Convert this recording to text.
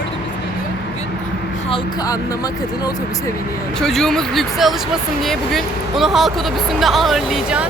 Bugün halkı anlamak adına otobüse biniyorum. Çocuğumuz lükse alışmasın diye bugün onu halk otobüsünde ağırlayacağız.